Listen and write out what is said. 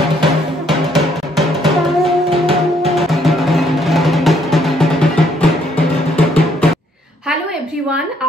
Hello everyone,